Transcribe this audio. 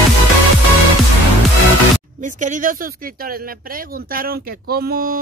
Mis queridos suscriptores, me preguntaron que cómo